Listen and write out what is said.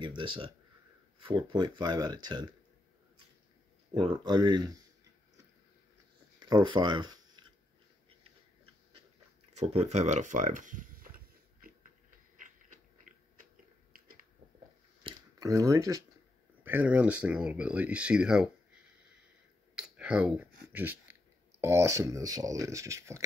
Give this a 4.5 out of 10. Or, I mean, or 5. 4.5 out of 5. I mean, let me just pan around this thing a little bit. Let you see how just awesome this all is. Just fucking.